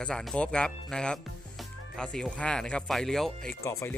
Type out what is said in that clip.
กสารครบครับนะครับ ภาษี65นะครับไฟเลี้ยวไอ้กรอบไฟเลี้ยว